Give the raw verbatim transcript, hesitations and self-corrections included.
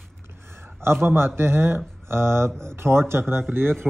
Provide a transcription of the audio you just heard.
अब हम आते हैं थ्रोट चक्रा के लिए।